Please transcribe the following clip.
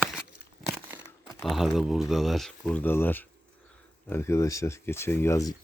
Aha da buradalar, buradalar. Arkadaşlar geçen yaz.